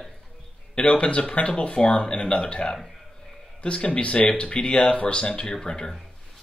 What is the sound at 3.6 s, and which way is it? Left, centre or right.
Speech, left.